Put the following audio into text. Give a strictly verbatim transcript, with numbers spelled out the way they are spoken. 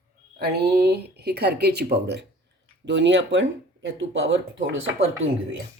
आणि ही खारकेची पावडर, दोन्ही आपण या तुपावर थोडंसं परतून घेऊया.